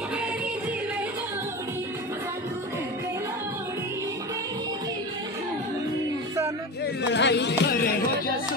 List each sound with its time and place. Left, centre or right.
7.0 s chatter: left